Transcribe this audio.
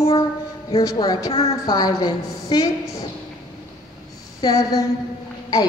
4. Here's where I turn, 5 and 6, 7, 8.